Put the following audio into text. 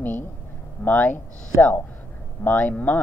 Me, myself, my mind.